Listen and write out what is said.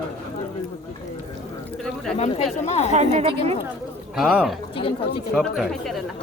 মাম খাইছো মা? চিকেন খাও। খাও। চিকেন খাও, চিকেন। সব খাই।